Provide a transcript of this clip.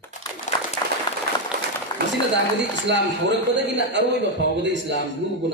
ꯃꯁꯤꯅ ꯇꯥꯛꯄꯗꯤ ꯏꯁꯂꯥꯝ ꯍꯧꯔꯛꯄꯗꯒꯤꯅ ꯑꯔꯣꯏꯕ ꯐꯥꯎꯕꯗ ꯏꯁꯂꯥꯝ ꯂꯨꯕ꯫